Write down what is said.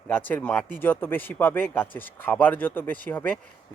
গাছের মাটি যত বেশি পাবে, গাছের খাবার যত বেশি হবে।